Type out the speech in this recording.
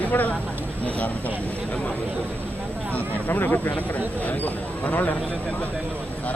తమ్ముడు కొంచెం వెనక్కి రా. మనోళ్ళు వెనక్కి.